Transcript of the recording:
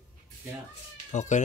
Okay na. Okay.